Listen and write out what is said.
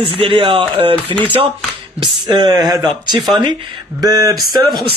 نزيد عليها الفنيته بس هذا تيفاني ب 6500.